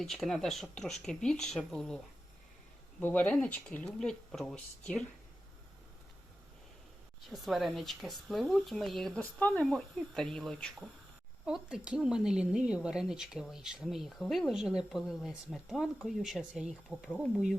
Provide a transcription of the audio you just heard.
Водички треба, щоб трошки більше було, бо варенички люблять простір. Зараз варенички спливуть, ми їх достанемо і в тарілочку. От такі у мене ліниві варенички вийшли. Ми їх виложили, полили сметанкою. Зараз я їх попробую.